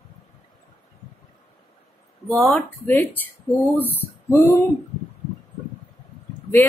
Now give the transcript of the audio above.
What, which, whose, whom, where.